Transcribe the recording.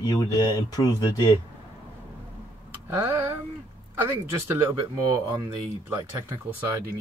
You would improve the day? I think just a little bit more on the technical side. You